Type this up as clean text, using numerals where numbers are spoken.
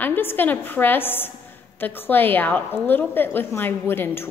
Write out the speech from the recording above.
I'm just going to press the clay out a little bit with my wooden tool.